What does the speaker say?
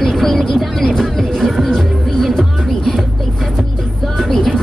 Queen Nicki dominant, prominent. It's me, Drizzy and Ari. If they test me, they sorry.